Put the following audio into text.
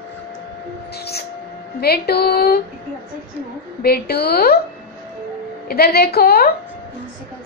बेटू, बेटू इधर देखो।